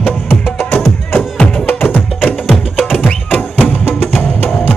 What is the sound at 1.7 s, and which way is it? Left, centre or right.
Music, left.